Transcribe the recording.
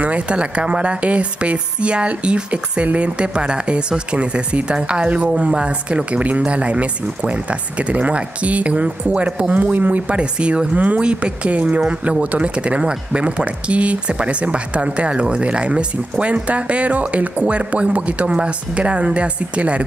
Esta es la cámara especial y excelente para esos que necesitan algo más que lo que brinda la M50. Así que tenemos aquí, es un cuerpo muy muy parecido, es muy pequeño. Los botones que tenemos, vemos por aquí, se parecen bastante a los de la M50, pero el cuerpo es un poquito más grande, así que la